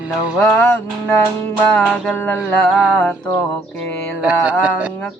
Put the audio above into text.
Na huwag nang mag-alala at okay lang.